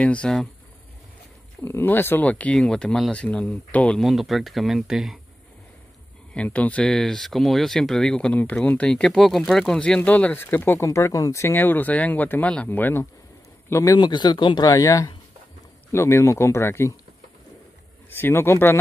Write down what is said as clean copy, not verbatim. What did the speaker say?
No es solo aquí en Guatemala, sino en todo el mundo prácticamente. Entonces, como yo siempre digo cuando me preguntan, ¿y qué puedo comprar con 100 dólares? ¿Qué puedo comprar con 100 euros allá en Guatemala? Bueno, lo mismo que usted compra allá, lo mismo compra aquí. Si no compra